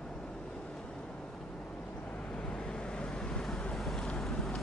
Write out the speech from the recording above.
(no speech)